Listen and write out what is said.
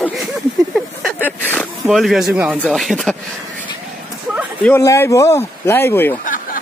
भोलि फेसबुकमा हुन्छ त। यो लाइभ हो, लाइभ हो यो।